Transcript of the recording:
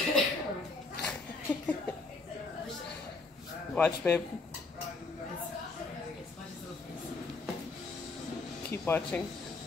Watch, babe. Keep watching.